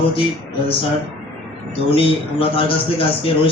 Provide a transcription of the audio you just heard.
সভাপতি স্যার, তো উনি আমরা তার কাছ থেকে আজকের।